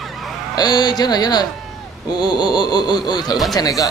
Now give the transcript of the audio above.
Ê, chết rồi, chết rồi. Ui, ui, ui, ui, ui, ui, thử bánh xe này coi.